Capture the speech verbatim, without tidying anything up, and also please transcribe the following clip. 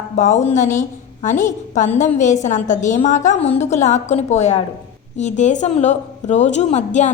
బావుందని అని పందెం వేసినంత ధీమాగా ముందుకు లాక్కుని పోయాడు. ఈ దేశంలో రోజూ మధ్యాహ్నం.